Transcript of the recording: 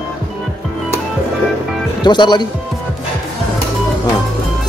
Coba start lagi. Nah.